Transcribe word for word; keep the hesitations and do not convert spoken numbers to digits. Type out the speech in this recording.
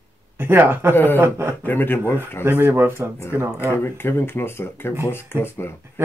Ja. Äh, der mit dem Wolf tanzt. Der mit dem Wolf tanzt, ja. Genau. Ja. Kevin, Kevin Knoster, Kevin Costner.